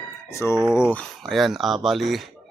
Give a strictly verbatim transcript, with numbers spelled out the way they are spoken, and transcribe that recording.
So, ayan, ah, bali.